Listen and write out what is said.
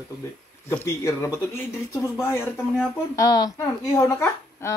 Gapiir na ba to? Li diretso mo sa bahay, arita mo ni hapon. Oh. Na, ihaw na ka?